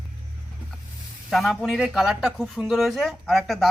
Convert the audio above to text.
চানা পনিরের কালারটা খুব সুন্দর হয়েছে আর একটা।